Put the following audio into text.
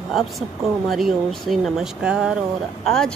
आप सबको हमारी ओर से नमस्कार। और आज